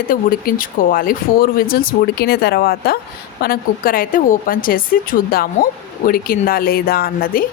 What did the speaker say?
అయితే ఉడికించుకోవాలి. 4 విజిల్స్ ఉడికిన తర్వాత మనం కుక్కర్ అయితే ఓపెన్ చేసి చూద్దాము ఉడికిందా లేదా అన్నది.